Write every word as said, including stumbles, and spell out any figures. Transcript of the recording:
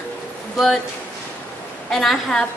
But, and I have